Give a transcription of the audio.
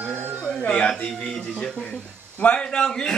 Đìa tivi thì chứ. Mai đang nghĩ.